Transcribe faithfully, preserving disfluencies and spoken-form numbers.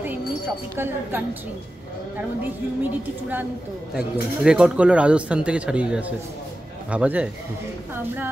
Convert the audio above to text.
এমনি tropical country, তার মধ্যে হিউমিডিটি চূড়ান্ত। একদম রেকর্ড করলো রাজস্থান থেকে ছাড়িয়ে গেছে, ভাবা যায়? আমরা।